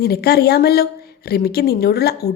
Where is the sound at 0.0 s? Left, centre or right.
Left.